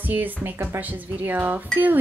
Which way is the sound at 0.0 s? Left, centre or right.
Right.